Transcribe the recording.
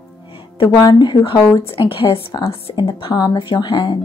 The one who holds and cares for us in the palm of your hand.